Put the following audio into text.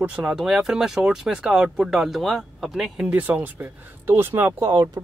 सुना दूंगा, या फिर मैं शॉर्ट्स में इसका आउटपुट डाल दूंगा अपने हिंदी सॉन्ग्स पे, तो उसमें आपको आउटपुट।